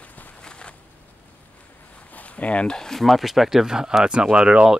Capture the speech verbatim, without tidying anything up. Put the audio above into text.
And from my perspective, uh, it's not loud at all.